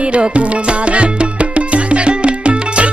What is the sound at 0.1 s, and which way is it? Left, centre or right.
Music, right.